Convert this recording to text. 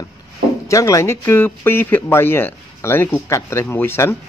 អញ្ចឹងកន្លែងនេះគឺ2ភាគ3ឥឡូវនេះគូកាត់ត្រេះមួយសិន។